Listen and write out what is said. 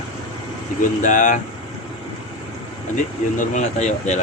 Segunda. Hindi, yung normal na tayo. Dahil.